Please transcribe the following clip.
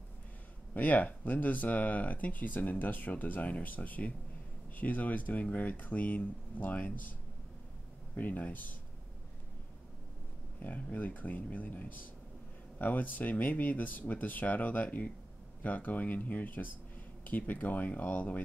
But yeah, Linda's, I think she's an industrial designer, so she's always doing very clean lines. Pretty nice. Yeah, really clean, really nice. I would say maybe this, with the shadow that you got going in here, just keep it going all the way.